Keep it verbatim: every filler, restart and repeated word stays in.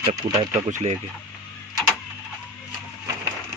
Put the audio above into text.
चक्कू टाइप का कुछ लेके।